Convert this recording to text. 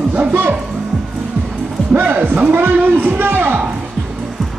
잡고 네, 3번을 여기 있습니다.